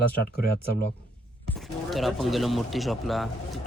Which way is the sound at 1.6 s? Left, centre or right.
Centre.